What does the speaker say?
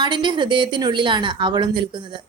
നാടിന്റെ ഹൃദയത്തിനുള്ളിലാണ് അവളും നിൽക്കുന്നത്.